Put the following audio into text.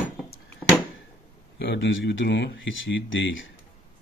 Gördüğünüz gibi durumu hiç iyi değil.